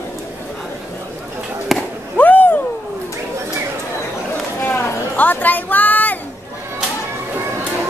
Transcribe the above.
¡Woo! ¡Otra igual!